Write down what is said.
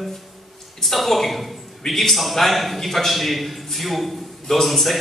It stopped working. We give some time, we give actually few dozen seconds.